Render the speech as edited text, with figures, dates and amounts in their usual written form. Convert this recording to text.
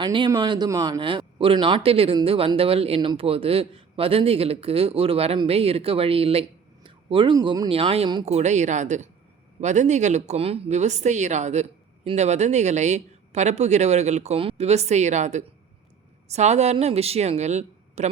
அந்நியமானதுமான ஒரு நாட்டிலிருந்து வந்தவள் என்னும் போது வதந்திகளுக்கு ஒரு வரம்பே இருக்க வழியில்லை. ஒழுங்கும் நியாயமும் கூட இராது. வதந்திகளுக்கும் விவஸ்தை இராது. இந்த வதந்திகளை பரப்புகிறவர்களுக்கும் விவஸ்தை இராது. சாதாரண விஷயங்கள்.